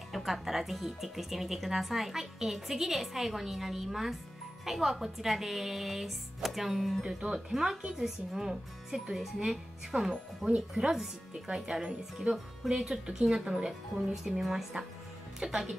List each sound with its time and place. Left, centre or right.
0.1 s speech: centre
7.2 s speech: centre